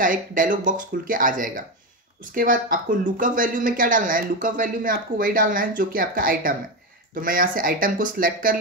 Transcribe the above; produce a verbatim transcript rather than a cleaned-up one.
एक dialogue box खुल के आ जाएगा। उसके बाद आपको लुकअप वैल्यू में क्या डालना है, लुकअप वैल्यू में आपको वही डालना है जो कि आपका आइटम है। तो मैं यहाँ से आइटम को सिलेक्ट कर।